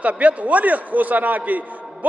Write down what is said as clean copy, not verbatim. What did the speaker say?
طبیعت ولی خوسناکی۔